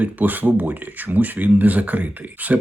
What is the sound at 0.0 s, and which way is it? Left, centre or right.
Speech, right.